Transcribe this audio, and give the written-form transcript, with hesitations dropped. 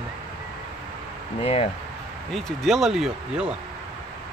Не. Видите, дело льет, дело.